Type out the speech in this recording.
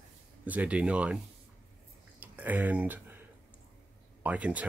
ZD9, and I can tell